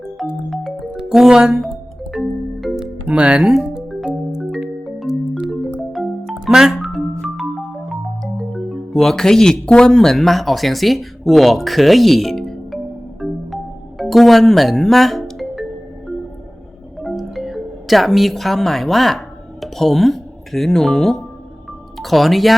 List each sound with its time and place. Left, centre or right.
0.2 s music: centre
3.1 s speech: centre
3.4 s speech: centre
4.9 s music: centre
5.5 s marimba: centre
7.9 s music: centre
9.6 s speech: centre
13.2 s music: centre
14.0 s speech: centre
17.0 s music: centre
21.9 s speech: centre